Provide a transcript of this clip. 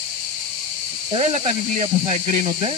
Όλα τα βιβλία που θα εγκρίνονται.